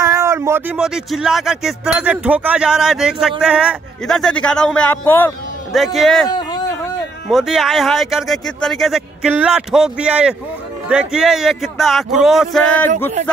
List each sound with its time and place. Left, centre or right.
0.0 s speech: centre
6.2 s a sound: centre
7.2 s speech: centre